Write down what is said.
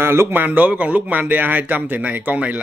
Luxman, đối với con Luxman DA200 thì này con này là.